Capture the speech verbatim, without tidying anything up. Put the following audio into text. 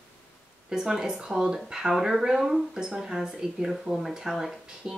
This one is called Powder Room. This one has a beautiful metallic pink.